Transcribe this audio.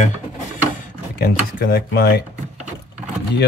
I can disconnect my